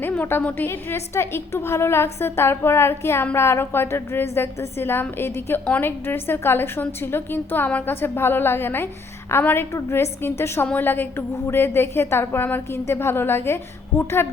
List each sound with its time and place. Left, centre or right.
0.0 s a woman's voice: left
9.7 s a woman's voice: left